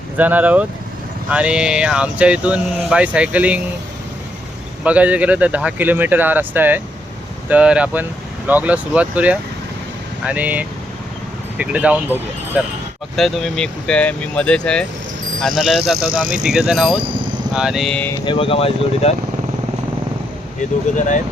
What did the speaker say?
जाणार आहोत आणि आमच्या इथून बाय सायकलिंग बघायचं गेलं तर 10 किलोमीटर हा रस्ता आहे. तर आपण ब्लॉगला सुरुवात करूया आणि तिकडे जाऊन बघूया. चला, बघताय तुम्ही मी कुठे आहे. मी मध्येच आहे. अर्नाळ्याला जात आहोत. आम्ही तिघंजण आहोत आणि हे बघा माझे जोडीदार, हे दोघं जण आहेत.